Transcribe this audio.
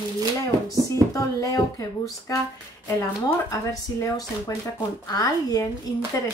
Leoncito, Leo que busca el amor. A ver si Leo se encuentra con alguien interesante.